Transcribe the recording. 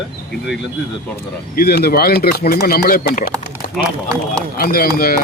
இன்றையிலிருந்து இதை தொடங்குறாங்க. இது அந்த வாலண்டியர்ஸ் மூலியமா நம்மளே பண்றோம். அந்த அந்த.